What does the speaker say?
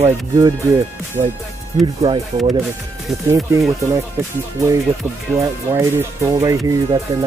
Like good grip, like good gripe or whatever. The same thing with the Nike Speccy Suede with the black whitish sole right here. You got the